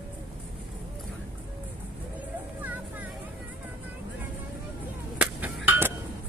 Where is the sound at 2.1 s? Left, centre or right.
Centre.